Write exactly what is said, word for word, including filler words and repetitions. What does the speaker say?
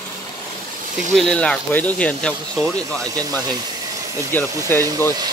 Xin quý vị liên lạc với Đức Hiền theo cái số điện thoại trên màn hình. Bên kia là khu C chúng tôi.